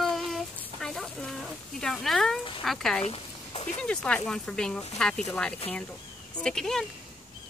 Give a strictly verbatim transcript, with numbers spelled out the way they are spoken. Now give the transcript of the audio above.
Um, I don't know. You don't know? Okay. You can just light one for being happy to light a candle. Stick it in.